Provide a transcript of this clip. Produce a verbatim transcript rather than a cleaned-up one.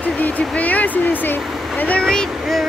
To the YouTube video, as you can see, the read the.